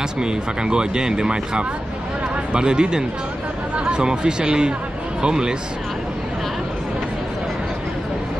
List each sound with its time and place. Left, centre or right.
0.2 s speech: right